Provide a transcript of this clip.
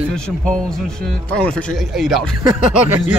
Fishing poles and shit. I don't want to fish $8.